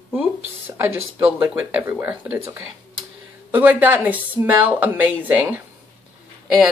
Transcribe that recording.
Oops, I just spilled liquid everywhere, but it's okay. Look like that, and they smell amazing. And